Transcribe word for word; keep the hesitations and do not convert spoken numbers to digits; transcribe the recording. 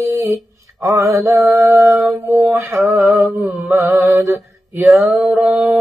على محمد يا.